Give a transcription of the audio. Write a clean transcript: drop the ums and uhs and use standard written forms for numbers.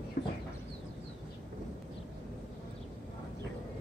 (no speech)